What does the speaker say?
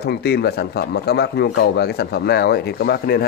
Thông tin về sản phẩm mà các bác nhu cầu về cái sản phẩm nào ấy thì các bác liên hệ.